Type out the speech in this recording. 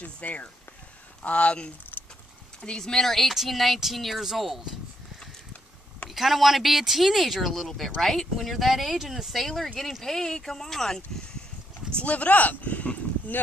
Is there. These men are 18, 19 years old. You kind of want to be a teenager a little bit, right? When you're that age and a sailor getting paid, come on. Let's live it up. No.